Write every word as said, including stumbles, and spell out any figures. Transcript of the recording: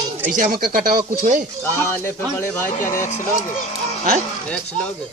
ऐसे हमका कटावा कुछ होए? कहाँ ले फिर बड़े भाई क्या रिक्स लोगे? हैं? रिक्स लोगे?